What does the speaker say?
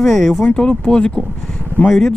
Vê, eu vou em todo posto de... A maioria dos